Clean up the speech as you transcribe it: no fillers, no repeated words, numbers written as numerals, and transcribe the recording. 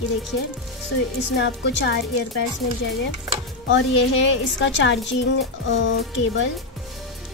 ये देखिए, सो इसमें आपको 4 ईयर पैड्स मिल जाएंगे और ये है इसका चार्जिंग केबल।